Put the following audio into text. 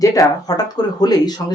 যেটা হঠাৎ করে হলেই সঙ্গে।